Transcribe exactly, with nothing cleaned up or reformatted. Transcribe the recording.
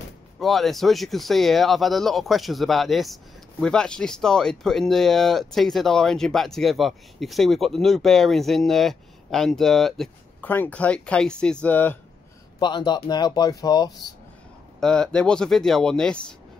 Right then, so as you can see here, I've had a lot of questions about this. We've actually started putting the uh, T Z R engine back together. You can see we've got the new bearings in there, and uh, the crankcase is uh, buttoned up now, both halves. Uh, there was a video on this.